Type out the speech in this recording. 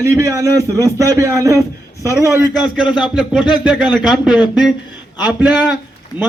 बी आणस, रस्ता बी आणस, सर्व विकास करस. आपल्या कोठेच देखानं काम ठेवत नाही आपल्या.